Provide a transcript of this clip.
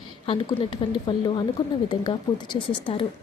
అనుకున్నటువంటి పనులు అనుకున్న విధంగా పూర్తి చేసేస్తారు.